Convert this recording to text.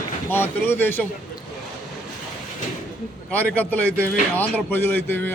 మా తెలుగుదేశం కార్యకర్తలు అయితేమి, ఆంధ్ర ప్రజలైతేమి.